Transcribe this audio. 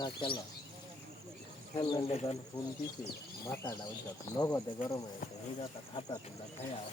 খেলা খেললে যখন ফোন দিছি, মাথাটা ওই নগদে গরম হয়েছে। এই কথা খাতা তোমরা খাইয়া।